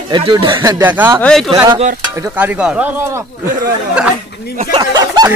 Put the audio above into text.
এইটো ডেকা। এইটো কাৰিকৰ। এইটো কাৰিকৰ।